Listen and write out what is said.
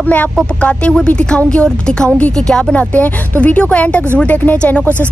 मैं आपको पकाते हुए भी दिखाऊंगी और दिखाऊंगी कि क्या बनाते हैं। तो वीडियो को एंड तक जरूर देखना है, चैनल को।